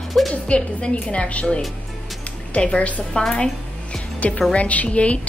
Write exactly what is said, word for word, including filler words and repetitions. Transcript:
Which is good because then you can actually diversify, differentiate.